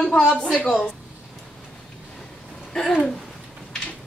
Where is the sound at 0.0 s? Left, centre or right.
Centre.